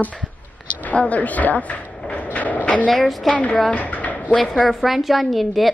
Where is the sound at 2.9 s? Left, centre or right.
Centre.